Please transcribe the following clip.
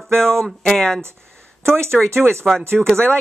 Film, and Toy Story 2 is fun too, because I like